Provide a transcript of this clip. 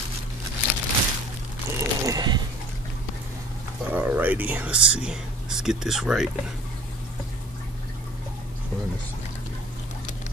Alrighty, let's see. Let's get this right.